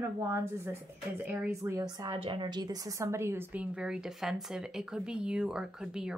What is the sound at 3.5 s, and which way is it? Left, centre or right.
Speech, right.